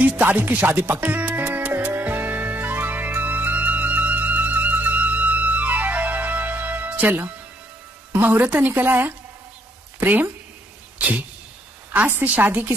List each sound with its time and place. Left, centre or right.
0.2 s music: right
0.7 s speech: right
2.0 s music: right
8.1 s a woman's voice: right
11.0 s a sound: right
11.9 s a woman's voice: right